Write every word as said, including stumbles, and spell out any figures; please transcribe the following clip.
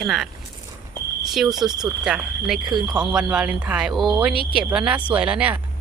ขนาด ชิลสุดๆจ้ะ ในคืนของวันวาเลนไทน์โอ้ยนี่เก็บแล้วน่าสวยแล้วเนี่ย